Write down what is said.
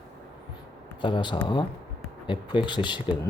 따라서 fx식은